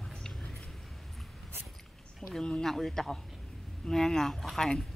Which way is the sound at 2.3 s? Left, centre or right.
Centre.